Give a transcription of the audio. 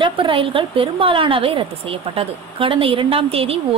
சிறப்பு ரயில்கள் பெரும்பாலானவை ரத்து செய்யப்பட்டது. கடந்த 2ஆம் தேதி.